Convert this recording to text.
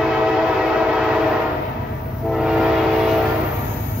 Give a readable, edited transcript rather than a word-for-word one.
(no speech)